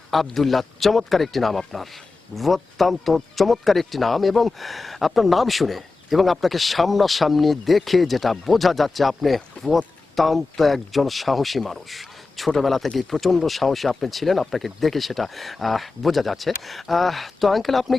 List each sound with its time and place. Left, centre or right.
0.1 s speech: centre